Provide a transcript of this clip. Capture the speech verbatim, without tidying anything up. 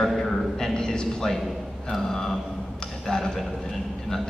Character and his plight, um, that of an, an, an